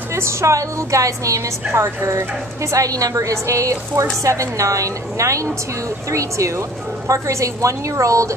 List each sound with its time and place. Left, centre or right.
0.1 s a woman's voice: right